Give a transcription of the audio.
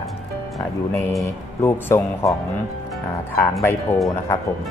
อยู่ในรูปทรงของ ฐานใบโพนะครับผม